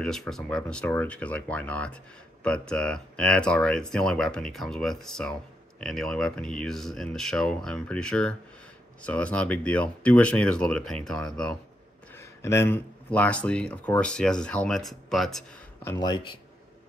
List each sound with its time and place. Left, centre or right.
0.0 s speech: centre
15.8 s speech: centre